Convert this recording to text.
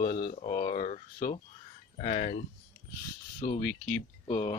or so, and so we keep